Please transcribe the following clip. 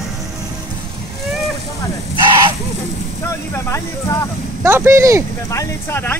So, lieber Mallnitzer. Da bin ich! Lieber Mallnitzer, danke.